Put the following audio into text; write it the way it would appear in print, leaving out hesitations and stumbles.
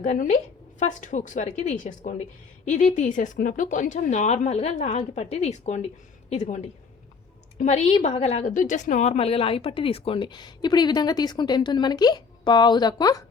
దగ్గర నుండి first hooks వరకు తీసేసుకోండి. ఇది తీసేసుకున్నప్పుడు కొంచెం నార్మల్గా లాగి పట్టి తీసుకోండి. ఇదిగోండి, మరీ బాగా లాగద్దు, జస్ట్ నార్మల్గా లాగి పట్టి తీసుకోండి. ఇప్పుడు ఈ విధంగా తీసుకుంటే ఎంత ఉంది మనకి? పావు తక్కువ.